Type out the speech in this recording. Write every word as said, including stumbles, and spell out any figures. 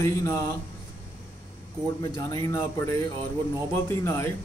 ही ना, कोर्ट में जाना ही ना पड़े और वो नौबत ही ना आए।